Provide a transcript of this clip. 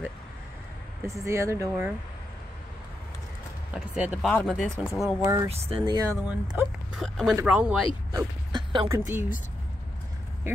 This is the other door. Like I said, the bottom of this one's a little worse than the other one. Oh, I went the wrong way. Oh, I'm confused.